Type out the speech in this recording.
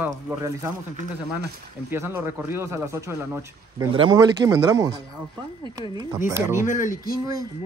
Lo realizamos en fin de semana. Empiezan los recorridos a las 8 de la noche. ¿Vendremos, Beliquín? ¿Vendremos? Hay que venir. Ni se anime el Beliquín, güey.